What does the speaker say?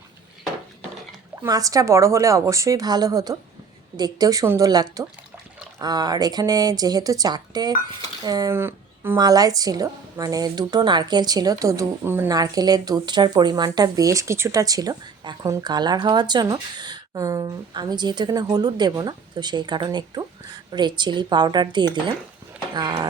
মাছটা বড় হলে অবশ্যই ভালো হতো, দেখতেও সুন্দর লাগতো। আর এখানে যেহেতু চারটে মালাই ছিল, মানে দুটো নারকেল ছিল, তো নারকেলের দুধটার পরিমাণটা বেশ কিছুটা ছিল। এখন কালার হওয়ার জন্য আমি যেহেতু এখানে হলুদ দেবো না, তো সেই কারণে একটু red chilli powder দিয়ে দিলাম। আর